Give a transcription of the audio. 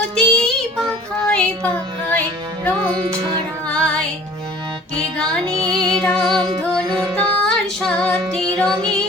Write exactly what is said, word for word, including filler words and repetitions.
পাখায় পাখায় রং ছড়ায়। এ গানে রামধনু তার সাতটি রঙে।